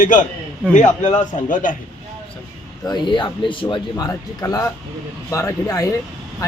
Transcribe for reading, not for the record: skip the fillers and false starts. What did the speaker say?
Beggar हे आपल्याला सांगत आहे. तर हे आपले शिवाजी महाराजची कला बाराखडी आहे.